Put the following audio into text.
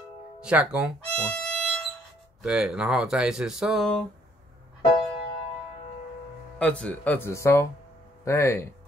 下弓，对，然后再一次收，二指收，对。